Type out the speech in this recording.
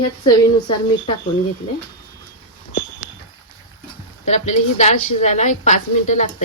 ह्यात चवीनुसार मीठ टाकून घेतले. तर आपल्याला ही डाळ शिजायला एक 5 मिनिटं लागतात.